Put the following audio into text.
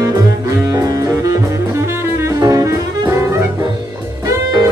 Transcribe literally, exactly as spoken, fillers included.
(no speech)